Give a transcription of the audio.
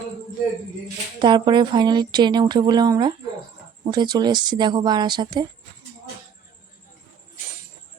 তারপরে ফাইনালি ট্রেনে উঠে পড়লাম আমরা, উঠে চলে এসেছি দেখো বারাসাতে।